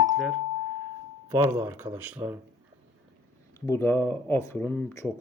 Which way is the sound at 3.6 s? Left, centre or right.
Centre.